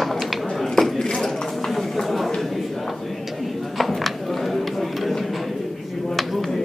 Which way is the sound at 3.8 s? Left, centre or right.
Centre.